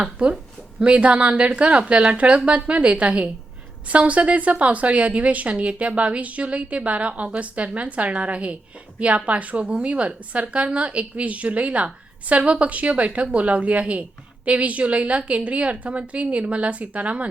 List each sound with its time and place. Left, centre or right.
0.2 s speech: centre